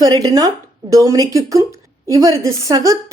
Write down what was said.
Ferdinand டொமினிக்குக்கும் இவரது சக